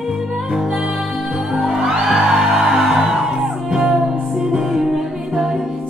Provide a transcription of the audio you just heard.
Out loud. So sit here, everybody.